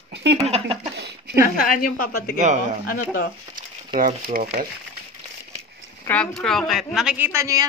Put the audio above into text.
Nasaan yung papatikim mo? No, yan. Ano to? Crab croquette. Crab croquette. Nakikita nyo yan.